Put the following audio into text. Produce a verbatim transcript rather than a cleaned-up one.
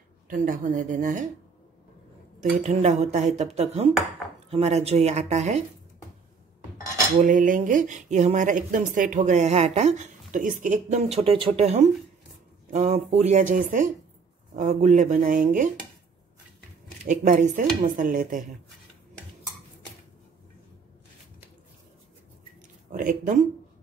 ठंडा होने देना है। तो ये ठंडा होता है तब तक हम हमारा जो ये आटा है वो ले लेंगे। ये हमारा एकदम सेट हो गया है आटा। तो इसके एकदम छोटे छोटे हम पूरिया जैसे गुल्ले बनाएंगे। एक बार इसे मसल लेते हैं और एकदम।